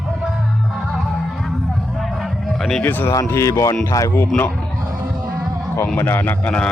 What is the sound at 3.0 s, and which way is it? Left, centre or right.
Speech, left.